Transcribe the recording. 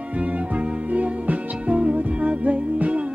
忧愁它未来。